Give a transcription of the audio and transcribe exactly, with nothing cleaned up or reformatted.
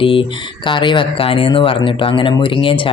കറി വെക്കാൻ എന്ന് പറഞ്ഞിട്ടോ. അങ്ങനെ മുരിങ്ങയും.